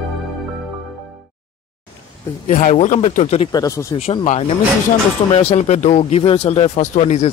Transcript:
Hi, welcome back to Exotic Pet Association. My name is Ishan. दोस्तों, मेरे channel पे दो गिव अवे चल रहा है। First one is.